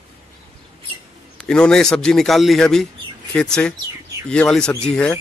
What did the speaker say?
इन्होंने सब्जी निकाल ली है अभी खेत से, ये वाली सब्जी है।